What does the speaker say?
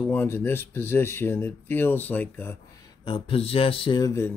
Wands in this position, it feels like a possessive